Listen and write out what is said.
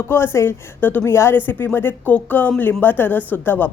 नको असेल तर तुम्ही या रेसिपीमध्ये कोकम, लिंबाचा रससुद्धा वापरू.